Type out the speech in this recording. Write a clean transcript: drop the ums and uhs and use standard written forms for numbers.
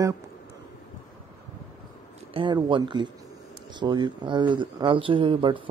App, add one click. So I will also show you, but